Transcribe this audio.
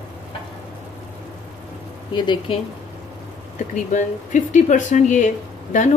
ये देखें तकरीबन 50% ये डन।